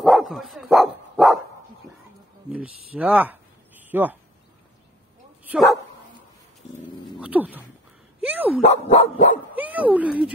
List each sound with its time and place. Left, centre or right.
0.0 s dog: centre
2.5 s speech: centre
5.4 s dog: centre
7.2 s a sound: centre
8.2 s dog: centre
8.5 s dog: left
9.6 s speech: centre